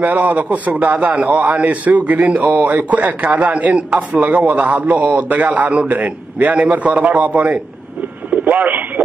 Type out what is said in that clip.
Meelahooda ku sugnaadaan oo aanay soo gelin oo ay ku ekaadaan in af laga wada hadlo oo dagaal aanu dhicin, miyaanay markii horeba ku habboonayn?